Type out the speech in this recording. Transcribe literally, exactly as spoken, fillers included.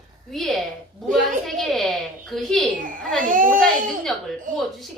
위에 무한 세계의 그 힘, 하나님 보좌의 능력을 부어주시게.